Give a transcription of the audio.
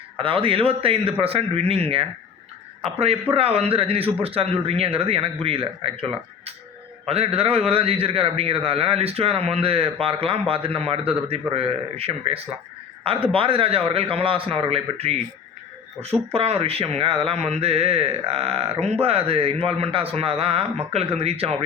அதாவது 75% வின்னிங்க. அப்புறம் எப்படா வந்து ரஜினி சூப்பர் ஸ்டார்னு சொல்கிறீங்கிறது எனக்கு புரியல. ஆக்சுவலாக 18 தடவை இவர் தான் ஜெயிச்சிருக்காரு அப்படிங்கிறதால ஏன்னா லிஸ்ட் வேணால் நம்ம வந்து பார்க்கலாம். பார்த்துட்டு நம்ம அடுத்ததை பற்றி ஒரு விஷயம் பேசலாம். அடுத்து பாரதி ராஜா அவர்கள் கமலஹாசன் அவர்களை பற்றி ஒரு சூப்பரான ஒரு விஷயம்ங்க. அதெல்லாம் வந்து ரொம்ப அது இன்வால்மெண்ட்டாக சொன்னால் தான் மக்களுக்கு வந்து ரீச் ஆகும்.